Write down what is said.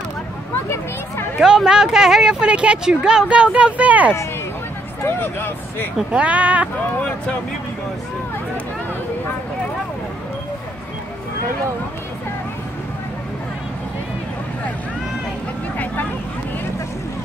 Go, Malachi, hurry up before they catch you. Go, go, go fast. You don't want to tell me we gonna sit. Hello.